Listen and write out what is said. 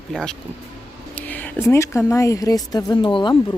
Пляшку. Знижка на ігристе вино.